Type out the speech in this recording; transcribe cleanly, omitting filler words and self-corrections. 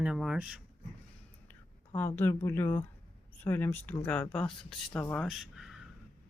Var. Powder Blue söylemiştim galiba, satışta var.